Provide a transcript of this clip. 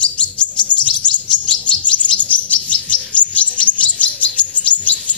(no speech)